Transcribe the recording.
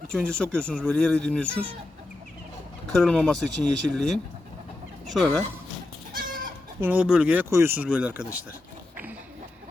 İlk önce sokuyorsunuz böyle yere dönüyorsunuz. Kırılmaması için yeşilliğin. Sonra bunu o bölgeye koyuyorsunuz böyle arkadaşlar.